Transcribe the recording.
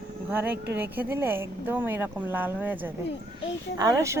ঘরে একটু রেখে দিলে একদম এরকম লাল হয়ে যাবে। আরো।